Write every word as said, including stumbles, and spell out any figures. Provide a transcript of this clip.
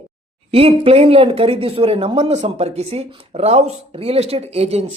ಈ plane land ಖರೀದಿಸುವರೆ ನಮ್ಮನ್ನು ಸಂಪರ್ಕಿಸಿ. Rao's real estate agency.